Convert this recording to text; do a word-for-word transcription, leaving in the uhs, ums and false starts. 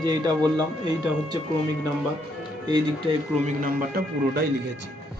যে এইটা বললাম, এইটা হচ্ছে ক্রমিক নাম্বার, এই দিকটা এই ক্রমিক নাম্বারটা পুরোটাই লিখেছি।